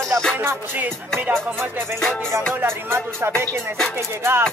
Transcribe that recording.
La buena shit. Mira cómo es que vengo tirando la rima, tú sabes quién es el que llega.